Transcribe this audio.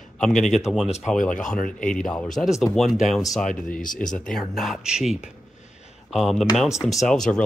I'm going to get the one that's probably like $180. That is the one downside to these, is that they are not cheap. The mounts themselves are